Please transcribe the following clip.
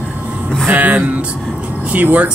And he works.